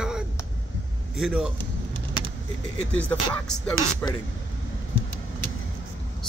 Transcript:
On. You know, it is the facts that we're spreading.